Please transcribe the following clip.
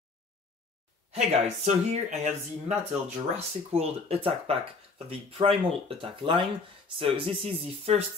Hey guys, so here I have the Mattel Jurassic World Attack Pack for the Primal Attack line. So this is the first